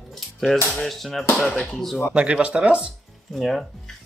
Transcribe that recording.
To ja zrobię jeszcze na psa taki zoom. Nagrywasz teraz? Nie.